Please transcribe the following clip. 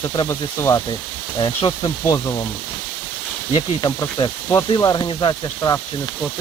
Це треба з'ясувати, що з цим позовом, який там процес, сплатила організація штраф чи не сплатила.